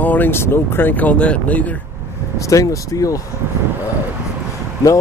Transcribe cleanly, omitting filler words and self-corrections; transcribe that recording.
Awnings, no crank on that neither. Stainless steel. No.